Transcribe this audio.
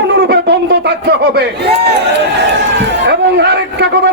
সম্পূর্ণরূপে বন্ধ থাকতে হবে। এবং আরেকটা কথা।